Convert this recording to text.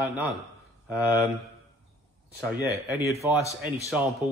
Don't know. So yeah, any advice, any samples?